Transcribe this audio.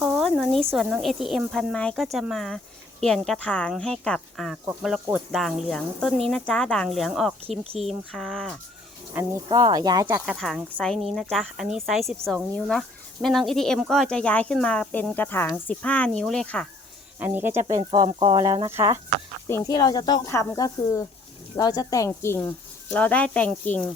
คนวันนี้สวนน้อง ATM พันไม้ก็จะมาเปลี่ยนกระถางให้กับกวักมรกตด่างเหลืองต้นนี้นะจ๊ะด่างเหลืองออกครีมครีมค่ะ อันนี้ก็ย้ายจากกระถางไซส์นี้นะจ๊ะ อันนี้ไซส์ 12 นิ้วเนาะแม่น้อง ATM ก็จะย้ายขึ้นมาเป็นกระถาง 15 นิ้วเลยค่ะ อันนี้ก็จะเป็นฟอร์มกอแล้วนะคะ สิ่งที่เราจะต้องทำก็คือ เราจะแต่งกิ่ง เราได้แต่งกิ่ง